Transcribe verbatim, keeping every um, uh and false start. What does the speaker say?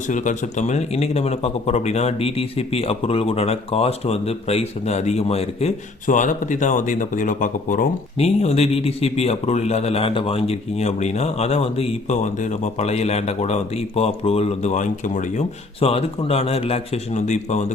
Civil concept Tamil. இன்றைக்கி நம்ம என்ன பார்க்க போகிறோம் அப்படின்னா, டிடிசிபி அப்ரூவலுக்கு உண்டான காஸ்ட் வந்து ப்ரைஸ் வந்து அதிகமாக இருக்குது. ஸோ அதை பற்றி தான் வந்து இந்த பதிவில் பார்க்க போகிறோம். நீங்கள் வந்து டிடிசிபி அப்ரூவல் இல்லாத லேண்டை வாங்கியிருக்கீங்க அப்படின்னா, அதை வந்து இப்போ வந்து நம்ம பழைய லேண்டை கூட வந்து இப்போ அப்ரூவல் வந்து வாங்கிக்க முடியும். ஸோ அதுக்குண்டான ரிலாக்ஸேஷன் வந்து இப்போ வந்து.